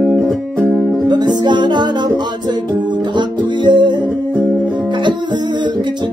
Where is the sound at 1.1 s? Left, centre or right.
Right.